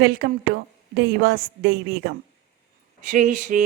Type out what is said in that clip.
Welcome to Deiva's Deiveegam. Shri Shri.